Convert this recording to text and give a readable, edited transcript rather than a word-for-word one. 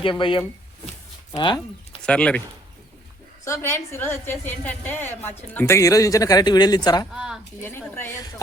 ఏం భయం? సర్లే. సో ఫ్రెండ్స్, ఈరోజు వచ్చేసి ఏంటంటే మా చిన్న ఇంతకీ ఈ రోజు నుంచి కరెక్ట్ వీడియోలు ఇచ్చారా? ట్రై చేస్తాం.